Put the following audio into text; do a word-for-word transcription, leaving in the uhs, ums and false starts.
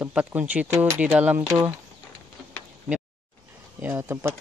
Tempat kunci tu di dalam tu ya, tempat.